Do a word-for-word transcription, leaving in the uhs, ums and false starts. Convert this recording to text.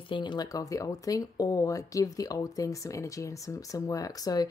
thing and let go of the old thing, or give the old thing some energy and some, some work. So